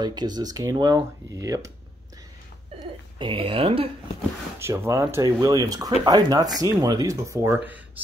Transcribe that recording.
Like, is this Gainwell? Yep. And Javonte Williams. I had not seen one of these before.